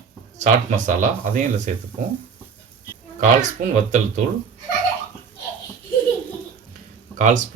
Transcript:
Chat masala அதையும் இதில் சேர்த்துப்போம். 1/4 ஸ்பூன் வத்தல் தூள், 1/4 ஸ்பூன்.